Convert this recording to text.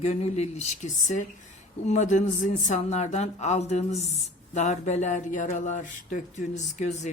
Gönül ilişkisi, ummadığınız insanlardan aldığınız darbeler, yaralar, döktüğünüz gözyaşı.